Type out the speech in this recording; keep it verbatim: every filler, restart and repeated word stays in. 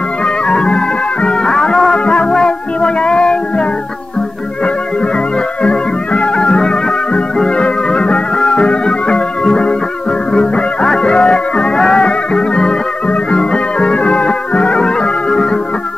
A la otra vuelta y voy a ella.